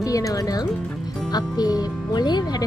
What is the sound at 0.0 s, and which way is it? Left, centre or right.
Speech, left.